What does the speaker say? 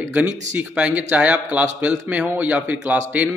गणित सीख पाएंगे, चाहे आप क्लास 12th में हो या फिर क्लास 10।